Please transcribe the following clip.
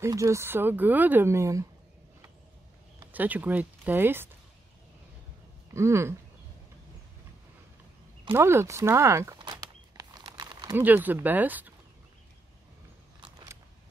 It's just so good, I mean, such a great taste. Love that snack. It's just the best.